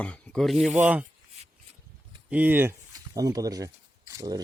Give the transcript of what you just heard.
Корнєва і. А ну подержи. Подержи.